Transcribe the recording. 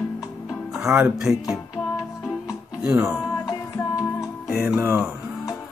How to pick your, you know, and.